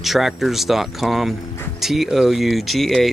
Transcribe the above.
Tractors.com, Touga.